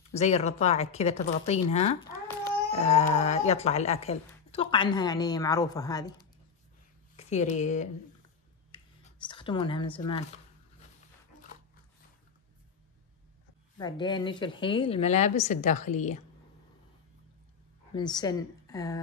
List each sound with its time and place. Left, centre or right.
0.2 s speech: centre
7.2 s speech: centre
8.7 s whispering: centre
9.3 s speech: centre
13.7 s speech: centre
17.9 s speech: centre